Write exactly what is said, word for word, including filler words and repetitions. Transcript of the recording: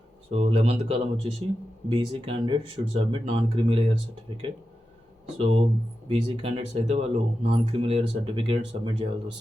So eleventh కాలం వచ్చేసి B C candidate should submit non creamy layer certificate. So B C candidates అయితే వాళ్ళు non creamy layer certificate submit చేయాల్సి వస్తుంది.